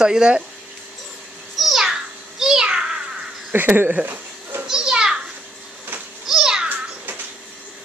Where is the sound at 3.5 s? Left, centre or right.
Right.